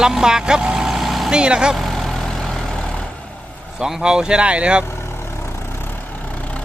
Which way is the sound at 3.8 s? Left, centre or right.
Centre.